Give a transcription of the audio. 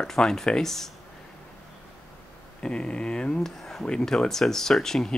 FindFace. And wait until it says searching here.